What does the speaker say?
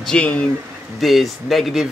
Gene this, negative.